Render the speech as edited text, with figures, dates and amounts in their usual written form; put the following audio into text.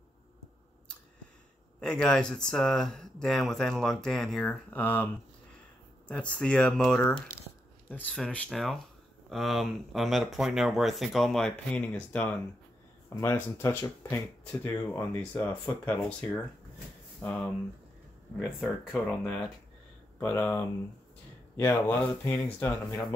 Hey guys, it's Dan with Analog Dan here. That's the motor that's finished now. I'm at a point now where I think all my painting is done. I might have some touch-up paint to do on these foot pedals here. Maybe a third coat on that. But yeah, a lot of the painting's done. I mean,